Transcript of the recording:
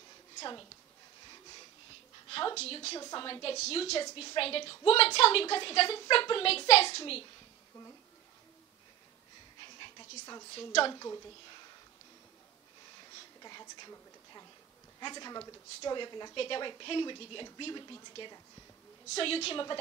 Tell me, how do you kill someone that you just befriended? Woman, tell me, because it doesn't flippin' make sense to me. Woman, I like that you sound so mean. Don't go there. Look, I had to come up with a plan. I had to come up with a story of an affair. That way Penny would leave you and we would be together. So you came up with